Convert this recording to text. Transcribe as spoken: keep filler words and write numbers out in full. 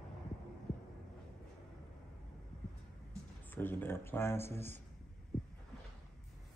Frigidaire appliances.